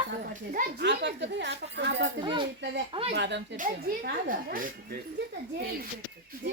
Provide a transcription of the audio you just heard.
ఆ పక్కది, ఆ పక్కది ఇట్లదే. బాదం చెట్టు. కాదు.